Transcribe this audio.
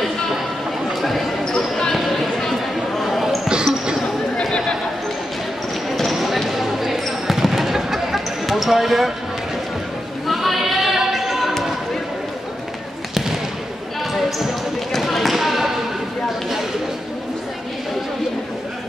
Voorzijde.